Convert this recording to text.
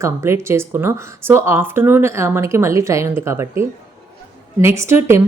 Complete చేసుకున్నాం. So afternoon మనకి మళ్ళీ ట్రైన్ ఉంది కాబట్టి నెక్స్ట్.